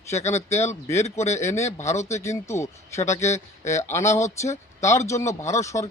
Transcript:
সেখানে তেল বের করে এনে ভারতে কিন্তু সেটাকে আনা হচ্ছে। তার জন্য ভারত সরকার।